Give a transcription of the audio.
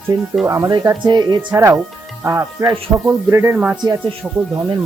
তো আমাদের কাছে এছাড়াও প্রায় সকল গ্রেডের মাছই আছে, সকল ধরনের।